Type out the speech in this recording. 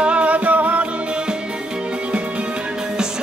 하더니.